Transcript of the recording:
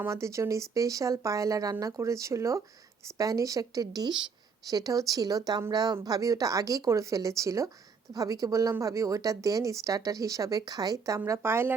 আমাদের জন্য special paella রান্না করেছিল, স্প্যানিশ একটা ডিশ, সেটাও ছিল। তা আমরা ভাবি ওটা আগেই করে ফেলেছিল। তো ভাবিকে বললাম, ভাবি ওইটা দেন, স্টার্টার হিসাবে খাই। তা আমরা পায়েলা।